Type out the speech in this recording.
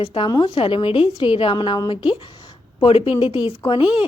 చేస్తాము. సలిమిడి శ్రీరామనవమికి పొడిపిండి తీసుకొని.